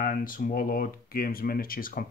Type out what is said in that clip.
And some Warlord Games miniatures.